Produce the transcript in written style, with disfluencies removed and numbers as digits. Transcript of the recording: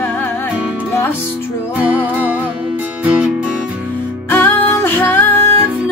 I must trot. I'll have